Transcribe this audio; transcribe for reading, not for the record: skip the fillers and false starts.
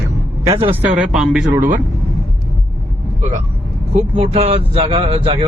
त्याच रस्त्यावर आहे, पाम बीच रोडवर. बघा, खूप मोठा जागेवर.